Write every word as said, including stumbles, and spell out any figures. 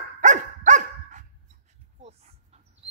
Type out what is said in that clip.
Fuß.